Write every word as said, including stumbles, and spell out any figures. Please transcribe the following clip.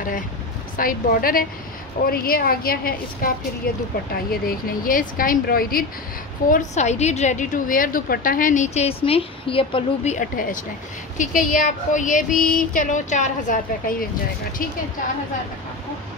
रहा है, side border है। और ये आ गया है इसका फिर ये दुपट्टा, ये देख लें, ये इसका embroidered four sided ready to wear दुपट्टा है। नीचे इसमें ये पल्लू भी अटैच्ड है, ठीक है। ये आपको ये भी चलो चार हज़ार रुपये का ही मिल जाएगा, ठीक है, चार हज़ार तक आपको।